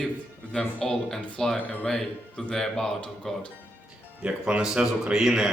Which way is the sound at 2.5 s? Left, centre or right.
Centre.